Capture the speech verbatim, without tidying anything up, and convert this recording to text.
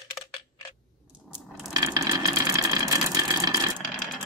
(no speech)